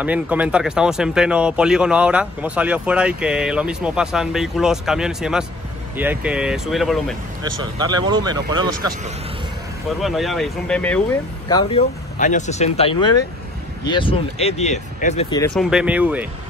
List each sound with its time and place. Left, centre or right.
0.0 s speech: centre
7.8 s speech: centre
10.0 s speech: centre
11.4 s speech: centre
15.5 s speech: centre